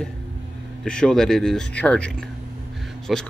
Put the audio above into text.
To show that it is charging. So let's